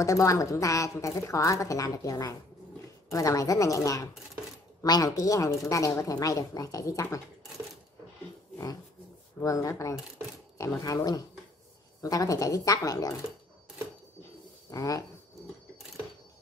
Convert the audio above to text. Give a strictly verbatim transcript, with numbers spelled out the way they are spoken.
Motor bom của chúng ta, chúng ta rất khó có thể làm được điều này. Nhưng mà dòng này rất là nhẹ nhàng, may hàng kỹ hàng gì chúng ta đều có thể may được. Đây, chạy zig zag này. Đấy, vuông góc vào đây, chạy một hai mũi này, chúng ta có thể chạy zig zag này cũng được này. Đấy.